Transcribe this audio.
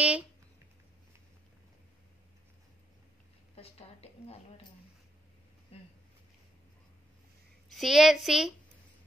Starting అలవాటు. C C.